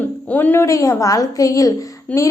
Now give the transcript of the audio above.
உன்னுடைய வாழ்க்கையில்.